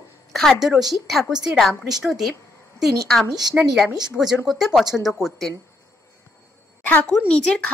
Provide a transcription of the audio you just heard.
খাদ্যরসিক ঠাকুর শ্রী রামকৃষ্ণদেব তিনি আমিষ না নিরামিষ ভোজন করতে পছন্দ করতেন? ঠাকুর নিজের